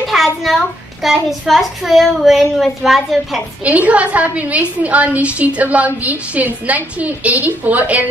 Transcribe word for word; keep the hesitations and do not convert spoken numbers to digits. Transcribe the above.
Pagenaud got his first career win with Roger Penske. Indy cars have been racing on the streets of Long Beach since nineteen eighty-four, and